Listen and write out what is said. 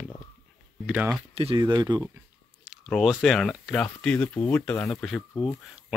Graft ചെയ്ത ഒരു റോസയാണ്, graft ചെയ്ത് പൂവിട്ടതാണ്. പക്ഷെ പൂ